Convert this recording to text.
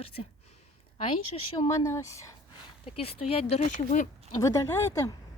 А інше, що в мене ось такі стоять, до речі, ви видаляєте.